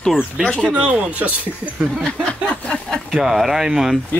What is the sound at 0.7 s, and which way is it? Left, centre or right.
Speech, right.